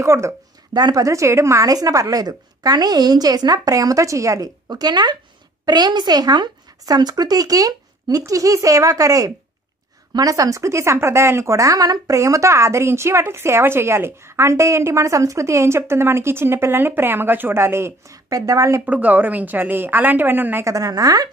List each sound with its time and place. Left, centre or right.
0.0 s a woman's voice: right
0.7 s speech: right
1.0 s a woman's voice: right
4.6 s a woman's voice: right
18.1 s a woman's voice: right
18.9 s a woman's voice: centre
20.6 s a woman's voice: right